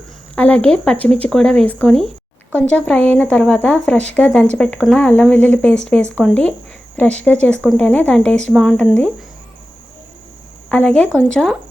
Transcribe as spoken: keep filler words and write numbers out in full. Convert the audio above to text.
అలాగే పచ్చిమిర్చి కూడా వేసుకొని కొంచెం ఫ్రై అయిన తర్వాత ఫ్రెష్గా దంచి పెట్టుకున్న అల్లం వెల్లుల్లి పేస్ట్ వేసుకోండి. ఫ్రెష్గా చేసుకుంటేనే దాని టేస్ట్ బాగుంటుంది. అలాగే కొంచెం.